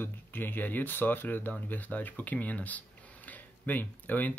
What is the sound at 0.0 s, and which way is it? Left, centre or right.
Speech, left.